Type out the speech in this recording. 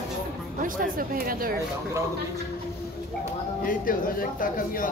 Onde está seu carregador? E aí, Teus, onde é que tá a caminhada?